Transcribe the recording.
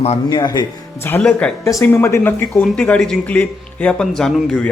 मान्य आहे. झालं काय त्या सेमीमध्ये, नक्की कोणती गाडी जिंकली हे आपण जाणून घेऊया.